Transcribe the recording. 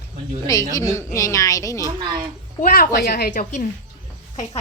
มันอยู่ นี่กินง่ายๆได้นี่ อุ้ยเอาข่อยอยากให้เจ้ากินไข่